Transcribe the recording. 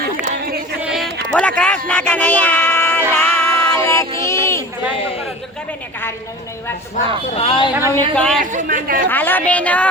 બોલો કૃષ્ણ કનૈયા લાલ કી. હાલો બેનો.